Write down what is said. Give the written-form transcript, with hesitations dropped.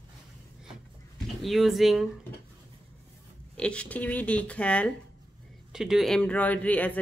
Using HTV decal to do embroidery as a